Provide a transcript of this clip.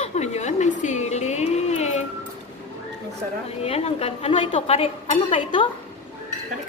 Ayan, may sili. Ang sarap. Ayan, ano ito? Kare, ano ba ito? Kare.